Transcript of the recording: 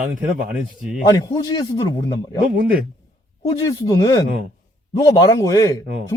나는 대답을 안 해주지. 아니, 호주의 수도를 모른단 말이야? 너 뭔데? 호주의 수도는 너가 말한 거에.